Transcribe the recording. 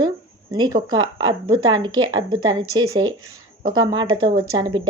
నీకొక అద్భుతానికే అద్భుతాన్ని చేసే ఒక మాటతో వచ్చాను బిడ్డ.